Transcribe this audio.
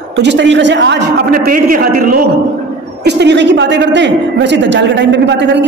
तो जिस तरीके से आज अपने पेट के खातिर लोग इस तरीके की बातें करते हैं, वैसे दज्जाल के टाइम में भी बातें करेंगे।